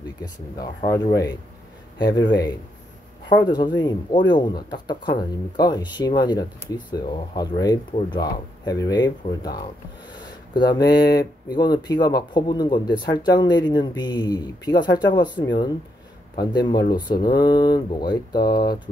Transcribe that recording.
있겠습니다. Hard rain, heavy rain. Hard 선생님 어려운, 딱딱한 아닙니까? 심한이라는 뜻도 있어요. Hard rain pour down, heavy rain pour down. 그 다음에 이거는 비가 막 퍼붓는 건데 살짝 내리는 비, 비가 살짝 왔으면 반대말로서는 뭐가 있다?